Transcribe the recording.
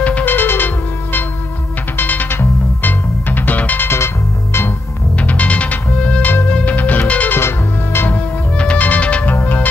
(no speech)